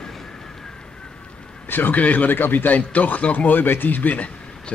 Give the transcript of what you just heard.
Zo kregen we de kapitein toch nog mooi bij Ties binnen.